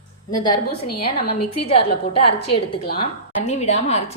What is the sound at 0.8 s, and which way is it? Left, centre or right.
Speech, left.